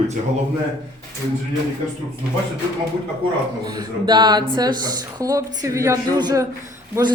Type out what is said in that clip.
Головне в інженерній конструкції. Ну, бачите, тут, мабуть, акуратно вони зробили. Ну, Да, це ж хлопців я дуже. Боже,